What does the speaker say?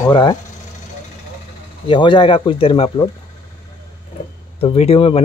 हो रहा है, ये हो जाएगा कुछ देर में अपलोड। तो वीडियो में बने।